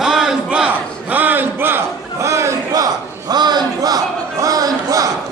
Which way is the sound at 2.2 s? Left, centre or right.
Right.